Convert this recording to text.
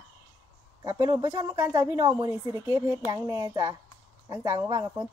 ก็ไปลุ้นไปชมนำกันจ้ะพี่น้อง มื้อนี้สิได้เก็บเห็ดหยังแหน่จ้ะ หลังจากเมื่อวานก็ฝน